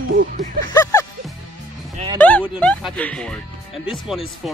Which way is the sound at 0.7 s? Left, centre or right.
Centre.